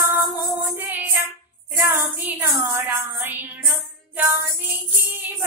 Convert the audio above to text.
दामोदरं राम नारायणं जानकी।